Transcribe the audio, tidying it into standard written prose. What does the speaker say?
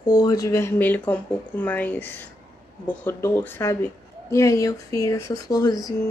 Cor de vermelho que é um pouco mais bordô, sabe? E aí eu fiz essas florzinhas.